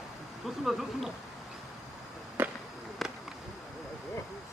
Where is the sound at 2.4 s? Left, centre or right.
Right.